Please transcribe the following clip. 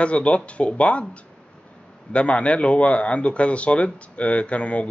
كذا dot فوق بعض، ده معناه اللي هو عنده كذا solid كانوا موجودين.